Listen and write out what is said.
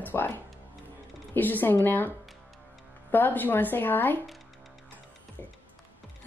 That's why. He's just hanging out. Bubs, you want to say hi?